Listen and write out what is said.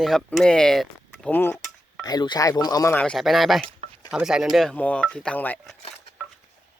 นี่ครับแม่ผมให้ลูกชายผมเอามาม่าไปใส่ไปนายไปเอาไปใส่นั่นเด้อหมอที่ตั้งไว้